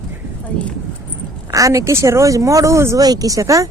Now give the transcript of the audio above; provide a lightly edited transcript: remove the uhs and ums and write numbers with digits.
આને કિસે રોજ મોડું જ હોય કિસે કા.